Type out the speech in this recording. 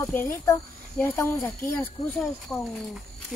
Piedrito, ya estamos aquí en excusas con